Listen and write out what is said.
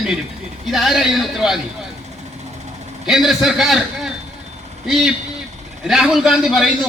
വരും. ഇതാരാ ഇതിന് ഉത്തരവാദി? കേന്ദ്ര സർക്കാർ. ഈ രാഹുൽ ഗാന്ധി പറയുന്നു.